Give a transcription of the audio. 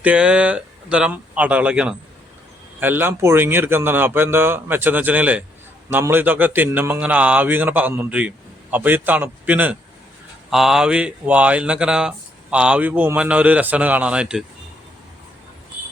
പ്രത്യേകതരം അടകളൊക്കെയാണ്, എല്ലാം പുഴുങ്ങിയെടുക്കുന്നതാണ്. അപ്പോൾ എന്താ മെച്ചമെന്ന് വെച്ചിട്ടുണ്ടെങ്കിലേ, നമ്മളിതൊക്കെ തിന്നുമ്പോൾ ഇങ്ങനെ ആവി ഇങ്ങനെ പകർന്നുകൊണ്ടിരിക്കും. അപ്പോൾ ഈ തണുപ്പിന് ആവി വായിൽ നിന്നൊക്കെ ആവി പോകുമ്പോൾ തന്നെ ഒരു രസമാണ് കാണാനായിട്ട്.